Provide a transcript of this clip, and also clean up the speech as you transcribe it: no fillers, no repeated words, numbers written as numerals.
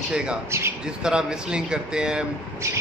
का, जिस तरह विस्लिंग करते हैं।